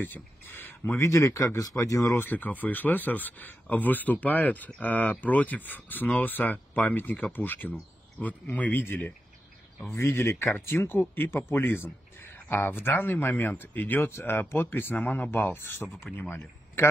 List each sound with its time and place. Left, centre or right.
0.0 s speech: left
0.9 s speech: left
2.1 s speech: left